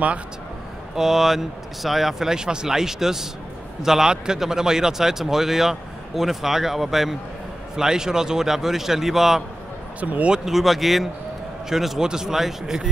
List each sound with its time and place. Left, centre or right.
0.9 s speech: centre
9.9 s speech: right
10.4 s speech: centre